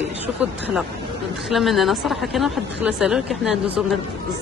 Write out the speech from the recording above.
شوفوا الدخلة من هنا صراحة كاينه واحد الدخلة سهلة، ولكن حنا ندوزو من.